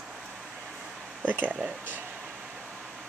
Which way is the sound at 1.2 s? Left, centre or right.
Right.